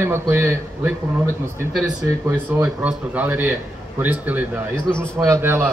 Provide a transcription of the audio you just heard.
Koje likovna umetnost interesuje i koji su ovaj prostor galerije koristili da izlažu svoja dela.